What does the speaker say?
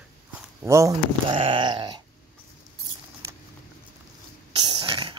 Wunde.